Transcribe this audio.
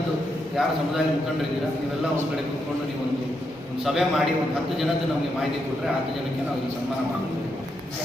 ಯಾರು ಸಮುದಾಯದ ಮುಖಂಡರಿದ್ದೀರಾ, ನೀವೆಲ್ಲ ಒಂದು ಕಡೆ ಕೂತ್ಕೊಂಡು ನೀವೊಂದು ಸಭೆ ಮಾಡಿ ಒಂದು 10 ಜನದ್ದು ನಮಗೆ ಮಾಹಿತಿ ಕೊಟ್ಟರೆ 10 ಜನಕ್ಕೆ ನಾವು ಇಲ್ಲಿ ಸನ್ಮಾನ ಮಾಡ್ತೀವಿ.